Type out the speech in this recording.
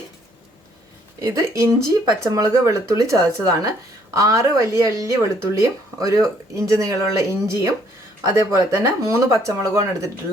ഇത് ഇഞ്ചി, പച്ചമുളക്, വെളുത്തുള്ളി ചതച്ചതാണ്. 6 വലിയ വലിയ വെളുത്തുള്ളിയും 1 ഇഞ്ച് നീളമുള്ള ഇഞ്ചിയും അതേപോലെ തന്നെ 3 പച്ചമുളകുമാണ് എടുത്തിട്ടുള്ളത്.